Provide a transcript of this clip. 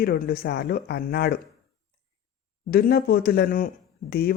రెండుసార్లు అన్నాడు. దున్నపోతులను.